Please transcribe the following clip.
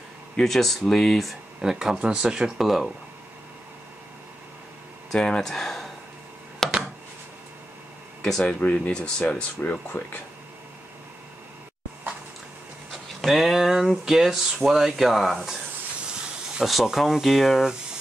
You just leave in the comment section below. Damn it. Guess I really need to sell this real quick. And guess what I got? A Sokonggear